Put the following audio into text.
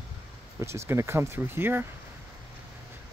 which is going to come through here.